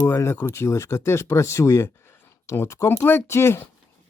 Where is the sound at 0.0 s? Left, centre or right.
Left.